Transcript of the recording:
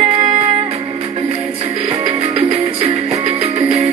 ले जा, ले जा, ले।